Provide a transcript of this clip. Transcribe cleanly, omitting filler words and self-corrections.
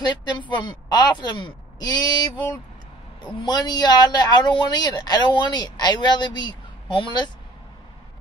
Clip them from off them evil money, all that. I don't want it. I don't want it. I'd rather be homeless.